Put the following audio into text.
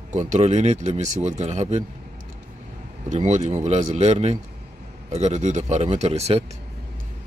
Control unit. Let me see what's gonna happen. Remote immobilizer learning. I gotta do the parameter reset.